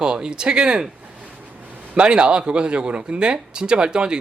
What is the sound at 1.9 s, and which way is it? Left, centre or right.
Speech, right.